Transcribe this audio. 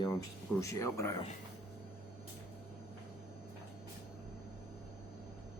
Я вам зараз покажу, що я обираю.